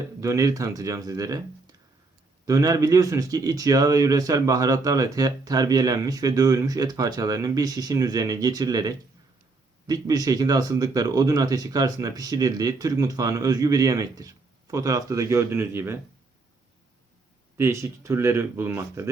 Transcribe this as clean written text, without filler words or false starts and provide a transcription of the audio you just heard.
Döneri tanıtacağım sizlere. Döner biliyorsunuz ki iç yağı ve yöresel baharatlarla terbiyelenmiş ve dövülmüş et parçalarının bir şişin üzerine geçirilerek dik bir şekilde asıldıkları odun ateşi karşısında pişirildiği Türk mutfağına özgü bir yemektir. Fotoğrafta da gördüğünüz gibi değişik türleri bulunmaktadır.